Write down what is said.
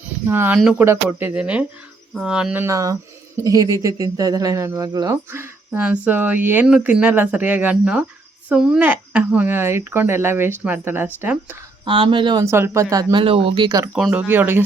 ಹಣ್ಣು ಕೂಡ ಕೊಟ್ಟಿದ್ದೀನಿ. ಹಣ್ಣನ್ನು ಈ ರೀತಿ ತಿಂತಾ ಇದ್ದಾಳೆ ನನ್ನ ಮಗಳು. ಸೊ ಏನು ತಿನ್ನಲ್ಲ ಸರಿಯಾಗಿ ಹಣ್ಣು, ಸುಮ್ಮನೆ ಇಟ್ಕೊಂಡೆಲ್ಲ ವೇಸ್ಟ್ ಮಾಡ್ತಾಳೆ ಅಷ್ಟೇ. ಆಮೇಲೆ ಒಂದು ಸ್ವಲ್ಪ ಹೊತ್ತಾದಮೇಲೆ ಹೋಗಿ ಕರ್ಕೊಂಡೋಗಿ ಅವಳಿಗೆ.